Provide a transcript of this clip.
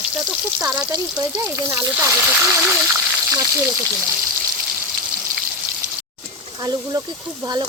এটা তো খুব তাড়াতাড়ি হয়ে যায়, এই জন্য আলুটা আগে থেকেই আমি মাখিয়ে রেখেছিলাম। আলুগুলোকে খুব ভালো।